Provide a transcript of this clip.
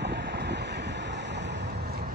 (no speech)